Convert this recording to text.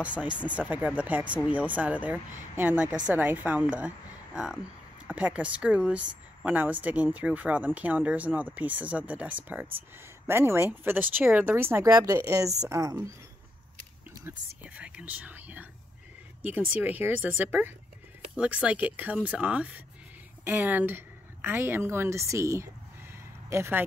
Sliced and stuff. I grabbed the packs of wheels out of there. And like I said, I found a pack of screws when I was digging through for all them calendars and all the pieces of the desk parts. But anyway, for this chair, the reason I grabbed it is, let's see if I can show you. You can see right here is a zipper. Looks like it comes off, and I am going to see if I